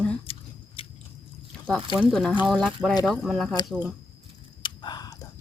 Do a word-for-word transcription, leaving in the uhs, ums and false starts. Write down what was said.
ปะฝนตัวน่ะเฮาลักบ่ได้ดอกมันราคาสูง